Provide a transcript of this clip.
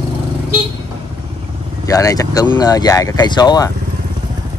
Chợ này chắc cũng dài cả cây số à.